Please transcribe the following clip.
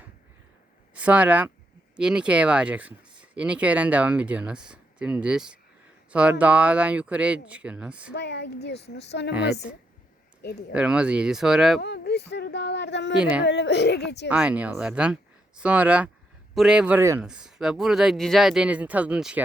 Sonra Yeniköy'e varacaksınız. Yeniköy'den devam ediyorsunuz. Dümdüz. Sonra dağdan yukarıya çıkıyorsunuz. Bayağı gidiyorsunuz. Sonra Evet. Mazı geliyor. Sonra Mazı geliyor. Sonra Ama bir sürü dağlardan böyle Yine böyle böyle geçiyorsunuz. aynı yollardan. Sonra buraya varıyorsunuz. Ve burada güzel denizin tadını çıkar.